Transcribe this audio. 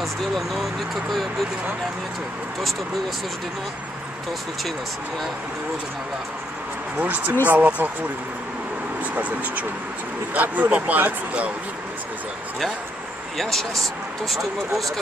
Сделал, но никакой обиды у меня нету. То, что было суждено, то случилось. Я доволен Аллахом. Можете про Лафахури сказать что-нибудь? Как вы попали туда, вот, вы сказали? Я сейчас то, что могу сказать.